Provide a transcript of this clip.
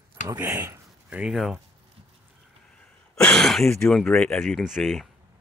Okay, there you go. He's doing great, as you can see.